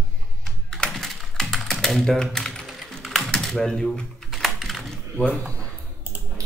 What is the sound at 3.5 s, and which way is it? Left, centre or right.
Speech, centre.